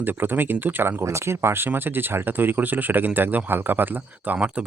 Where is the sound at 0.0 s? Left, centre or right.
Right.